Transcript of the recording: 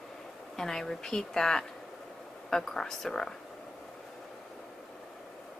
And I repeat that across the row.